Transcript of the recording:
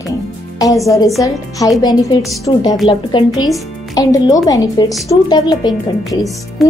As a result, high benefits to developed countries and low benefits to developing countries.